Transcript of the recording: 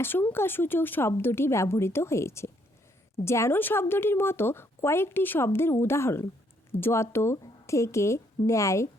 আশঙ্কাসূচক শব্দটি ব্যবহৃত হয়েছে। যেন শব্দটির মতো কয়েকটি শব্দের উদাহরণ: যত, থেকে, ন্যায়।